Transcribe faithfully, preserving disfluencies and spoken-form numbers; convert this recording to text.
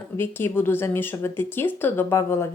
В якій буду замішувати тісто, додала.